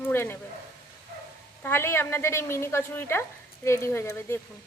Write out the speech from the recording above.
মুড়ে নেবেন, তাহলেই আপনাদের এই মিনি কচুরিটা রেডি হয়ে যাবে। দেখুন।